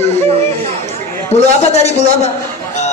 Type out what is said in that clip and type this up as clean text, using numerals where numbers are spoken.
Bulu apa tadi? Bulu apa?